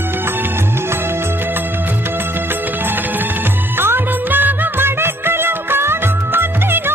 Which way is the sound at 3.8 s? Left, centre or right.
Right.